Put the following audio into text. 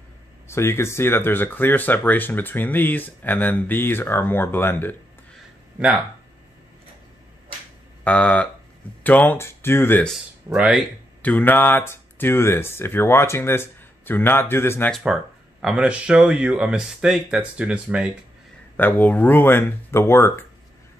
So you can see that there's a clear separation between these, and then these are more blended. Now, don't do this, right? Do not do this. If you're watching this, do not do this next part. I'm going to show you a mistake that students make that will ruin the work.